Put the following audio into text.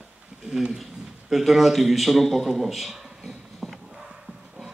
Perdonatemi, sono un po' commosso.